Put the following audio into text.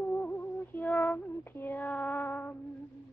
香甜。